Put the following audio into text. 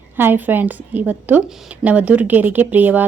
Hi friends, ಇವತ್ತು ನವದುರ್ಗೆಯರಿಗೆ ಪ್ರಿಯವಾದ.